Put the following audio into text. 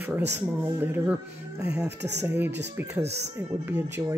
For a small litter, I have to say, just because it would be a joy.